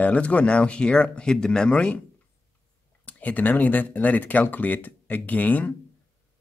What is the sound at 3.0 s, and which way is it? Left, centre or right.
Speech, left.